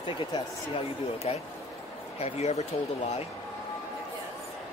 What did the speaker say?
Take a test, see how you do, okay? Have you ever told a lie? Yes.